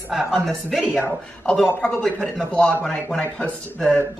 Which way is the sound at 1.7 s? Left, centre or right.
Centre.